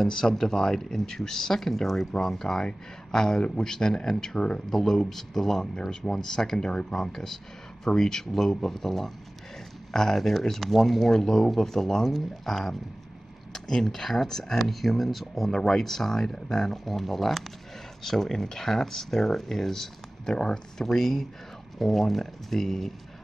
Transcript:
Subdivide into secondary bronchi, which then enter the lobes of the lung. There is one secondary bronchus for each lobe of the lung. There is one more lobe of the lung in cats and humans on the right side than on the left. So in cats there are three on the